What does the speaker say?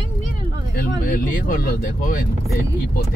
Miren, lo dejó El hijo los dejó hipotecados.